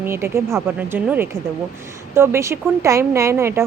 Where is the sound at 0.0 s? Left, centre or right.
Centre.